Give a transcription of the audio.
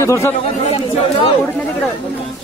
थोडस.